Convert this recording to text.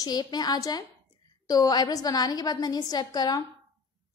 Shape में आ जाए। तो आईब्रोज बनाने के बाद मैंने ये स्टेप करा।